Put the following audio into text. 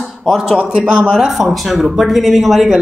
और चौथे पर हमारा functional group. But ये नेमिंग हमारी गलत।